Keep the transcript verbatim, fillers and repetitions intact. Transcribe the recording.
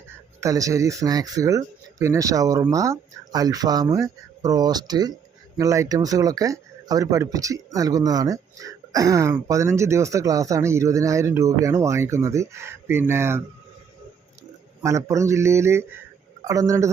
തലശ്ശേരി സ്നാക്സുകൾ, പിന്നെ ഷവർമ, അൽഫാം, ബ്രോസ്റ്റ് ഇങ്ങനെയുള്ള ഐറ്റംസുകളൊക്കെ അവർ പഠിപ്പിച്ച് നൽകുന്നതാണ്. പതിനഞ്ച് ദിവസത്തെ ക്ലാസ്സാണ്. ഇരുപതിനായിരം രൂപയാണ് വാങ്ങിക്കുന്നത്. പിന്നെ മലപ്പുറം ജില്ലയിൽ അവിടെ ഒന്ന് രണ്ട്.